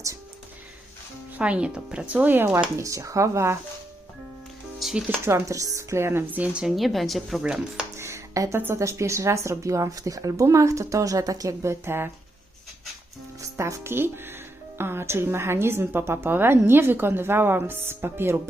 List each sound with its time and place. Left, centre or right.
1.4 s speech: centre
2.2 s speech: right
2.7 s speech: right
4.8 s speech: centre
5.2 s speech: right
6.3 s speech: right
6.6 s a woman's voice: centre
7.4 s speech: centre
7.9 s music: right
8.5 s speech: right
13.6 s speech: right
13.9 s speech: right